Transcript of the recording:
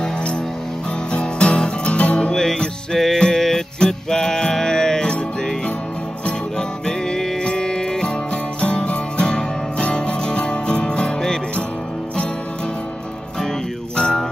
The way you said goodbye the day you left me. Baby, do you want me?